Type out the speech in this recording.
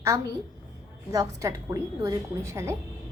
আমি blog start করি 2020 সালে।